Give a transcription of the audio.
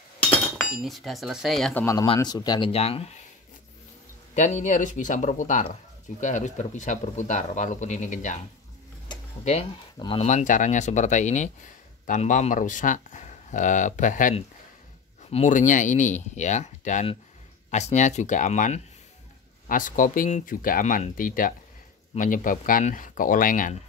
Ini sudah selesai ya teman-teman, sudah kencang. Dan ini harus bisa berputar, juga harus bisa berputar walaupun ini kencang. Oke teman-teman, caranya seperti ini tanpa merusak bahan murnya ini ya. Dan asnya juga aman, as koping juga aman, tidak menyebabkan keolengan.